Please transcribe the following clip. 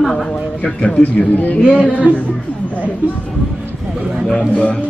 Kan gadis gitu. Nggih, leres. Lah, Mbah.